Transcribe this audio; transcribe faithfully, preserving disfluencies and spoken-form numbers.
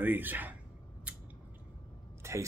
These. Taste.